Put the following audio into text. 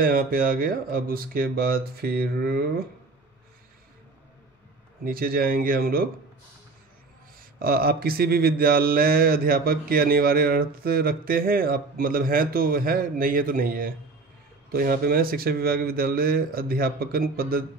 यहाँ पे आ गया। अब उसके बाद फिर नीचे जाएंगे हम लोग। आप किसी भी विद्यालय अध्यापक के अनिवार्य अर्थ रखते हैं, आप मतलब हैं तो है, नहीं है तो नहीं है। तो यहाँ पे मैं शिक्षा विभाग विद्यालय अध्यापकन पद।